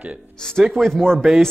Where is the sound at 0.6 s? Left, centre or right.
Centre.